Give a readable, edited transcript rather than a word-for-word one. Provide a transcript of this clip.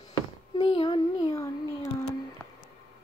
Neon, neon, neon.